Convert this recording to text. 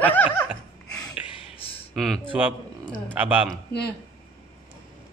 Suap abam. Nih.